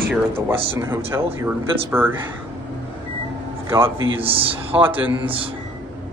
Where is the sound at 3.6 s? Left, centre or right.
Centre.